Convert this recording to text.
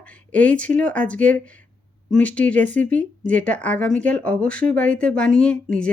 এই ছিল আজকের মিষ্টির রেসিপি, যেটা আগামীকাল অবশ্যই বাড়িতে বানিয়ে নিজে।